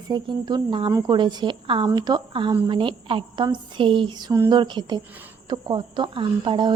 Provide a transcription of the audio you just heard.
সে কিন্তু নাম করেছে। আম তো আম, মানে একদম সেই সুন্দর খেতে। তো কত আম পাড়া।